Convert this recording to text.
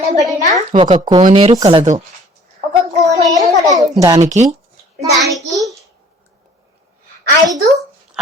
ఒక కోనేరు కలదు. ఒక కోనేరు కలదు. దానికి దానికి ఐదు.